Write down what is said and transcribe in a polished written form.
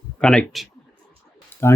Connect.